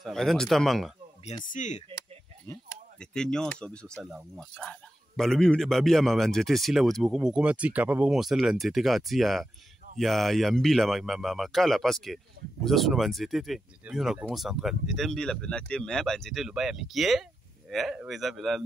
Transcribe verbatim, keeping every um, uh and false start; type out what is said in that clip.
Ata nzete ya manga? Bien sûr, nzete nyonso biso osala yango makala. Balobi babi ya banzete esila, bokoma ti capable bokoma kosalela nzete kaka ti ya, ya, ya mbila makala, parce que boza suna banzete te bino na Congo Central. Nzete mbila mpena te, mais banzete eloba ya mikie oyo eza mpena.